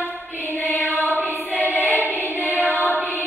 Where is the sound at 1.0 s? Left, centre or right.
Right.